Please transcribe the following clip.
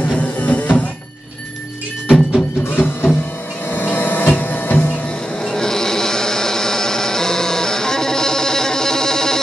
(no speech)